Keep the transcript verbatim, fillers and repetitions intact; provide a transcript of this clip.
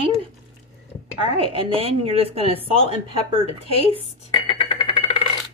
All right, and then you're just gonna salt and pepper to taste.